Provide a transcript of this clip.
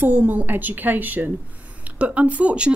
Formal education. But unfortunately,